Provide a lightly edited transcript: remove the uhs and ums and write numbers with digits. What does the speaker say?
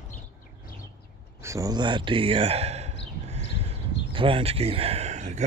so that the plants can, the